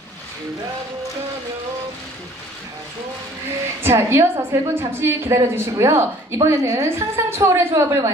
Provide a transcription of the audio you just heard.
자, 이어서 세 분 잠시 기다려주시고요. 이번에는 상상 초월의 조합을